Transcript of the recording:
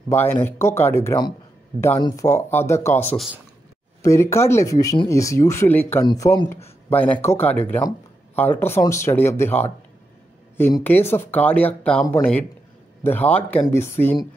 by an echocardiogram done for other causes. Pericardial effusion is usually confirmed by an echocardiogram, ultrasound study of the heart. In case of cardiac tamponade, the heart can be seen